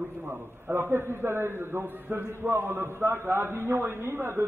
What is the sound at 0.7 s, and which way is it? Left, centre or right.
A man's voice, right.